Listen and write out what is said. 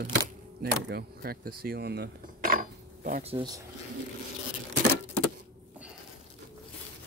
There we go. Crack the seal on the boxes.